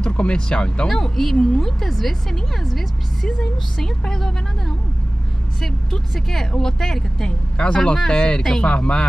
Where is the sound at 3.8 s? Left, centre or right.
Centre.